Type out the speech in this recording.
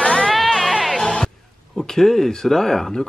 Okej, sådär ja. Nu.